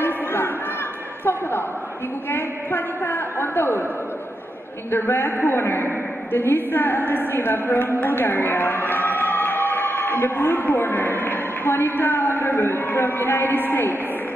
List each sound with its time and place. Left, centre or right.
0.0 s chatter: left
2.3 s a woman's voice: left
4.9 s a woman's voice: left